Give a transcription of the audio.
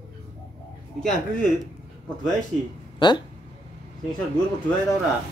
Iki angger sih padha wae sih. Hah? Sing isor dhuwur padha wae ta ora?